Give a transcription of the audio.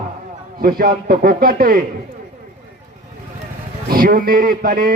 सुशांत कोकाटे, शिवनेरी तालीम.